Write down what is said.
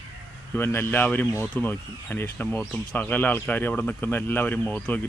ഇവൻ എല്ലാവരും മുഖത്ത് നോക്കി, അനീഷിന്റെ മുഖത്തും സകല ആൾക്കാരും അവിടെ നിൽക്കുന്ന എല്ലാവരും മുഖത്ത് നോക്കി.